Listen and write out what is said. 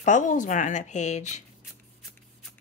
Bubbles went on that page.